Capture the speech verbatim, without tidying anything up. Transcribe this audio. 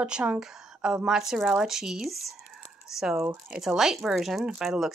A chunk of mozzarella cheese. So it's a light version by the looks.